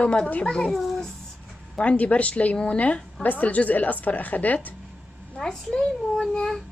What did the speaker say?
لو ما بتحبوه. وعندي برش ليمونة، بس الجزء الأصفر أخذت. برش ليمونة.